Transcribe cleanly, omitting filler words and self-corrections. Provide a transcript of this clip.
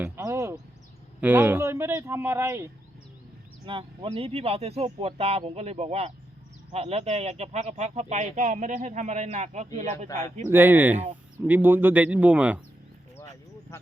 เออ เออ เราเลยไม่ได้ทำอะไรนะวันนี้พี่บ่าวเทโซปวดตาผมก็เลยบอกว่าถ้าแล้วแต่อยากจะพักก็พักเข้าไปก็ไม่ได้ให้ทำอะไรหนักก็คือเราไปถ่ายคลิป ได้นี่ เอา นี่บูมดูเด็กนี่บูมอ่ะ ผมว่าอยู่ทัก